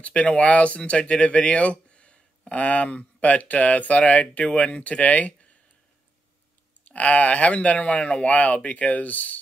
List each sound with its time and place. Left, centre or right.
0.0 s speech: left
6.9 s speech: left